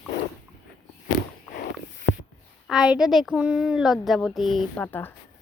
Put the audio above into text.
আর এটা দেখুন লজ্জাবতী পাতা।